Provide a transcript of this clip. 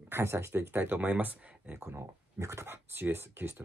感謝していきたいと思います。この御言葉、主イエスキリスト。